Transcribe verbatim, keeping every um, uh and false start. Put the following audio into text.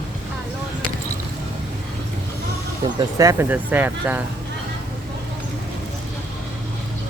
เป็นแต่แซ่บเป็นแต่แซ่บจ้า